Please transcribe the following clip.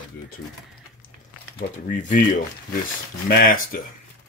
Good too. About to reveal this master.